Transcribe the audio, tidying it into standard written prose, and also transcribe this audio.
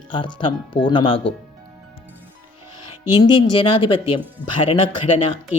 അർത്ഥം പൂർണ്ണമാകൂ. ഇന്ത്യൻ ജനാധിപത്യം, ഭരണഘടന.